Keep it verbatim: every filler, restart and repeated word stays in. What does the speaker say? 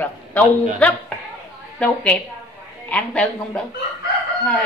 Tu gấp, tu kịp, ăn tương không được.